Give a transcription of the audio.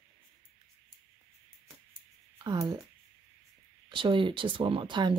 I'll show you just one more time.